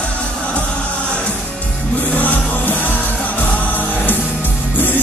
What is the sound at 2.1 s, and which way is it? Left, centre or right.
Music, left.